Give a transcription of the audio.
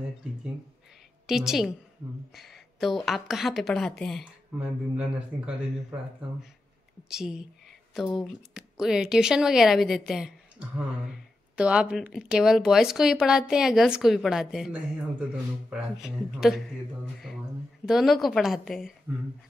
Teaching. Teaching. तो आप कहाँ पे पढ़ाते हैं? मैं बिमला नर्सिंग कॉलेज में पढ़ाता हूँ। जी, तो ट्यूशन वगैरह भी देते हैं? हाँ। तो आप केवल बॉयज़ को ही पढ़ाते हैं या गर्ल्स को भी पढ़ाते हैं? नहीं, हम तो दोनों को पढ़ाते हैं, हमारे लिए दोनों समान है। दोनों को पढ़ाते हैं।